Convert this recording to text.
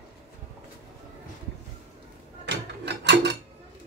(no speech)